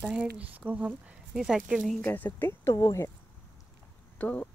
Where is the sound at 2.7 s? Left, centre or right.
Left.